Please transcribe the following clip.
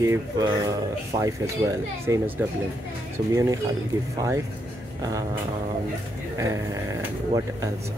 Give 5 as well, same as Dublin. So Munich I will give 5. And what else?